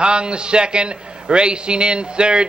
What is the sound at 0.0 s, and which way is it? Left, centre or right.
Speech, right.